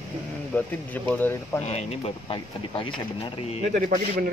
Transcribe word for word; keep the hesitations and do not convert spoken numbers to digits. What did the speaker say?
Hmm, berarti dijebol dari depan ya? Nah, ini baru pagi, tadi pagi saya benerin. Ini tadi pagi dibenerin.